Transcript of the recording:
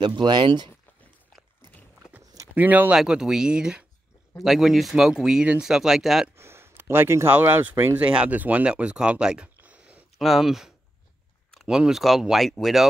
The blend. You know, like with weed, like when you smoke weed and stuff like that. Like in Colorado Springs, they have this one that was called like, one was called White Widow.